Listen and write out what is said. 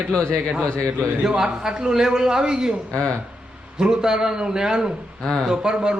કેટલો છે, કેટલો છે, કેટલો છે? જો આટલું લેવલ આવી ગયું ધ્રુવ તારાનું ને આનું, તો પરબારું.